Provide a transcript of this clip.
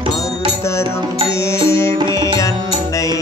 அருள் தரும் தேவி அன்னை.